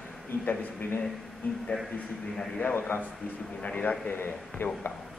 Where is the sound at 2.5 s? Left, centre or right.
Left.